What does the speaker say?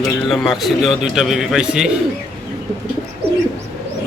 আলহামদুলিল্লাহ মাক্সি দেওয়া দুইটা বেবি পাইছি।